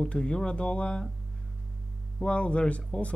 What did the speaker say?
To Eurodollar. Well, there is also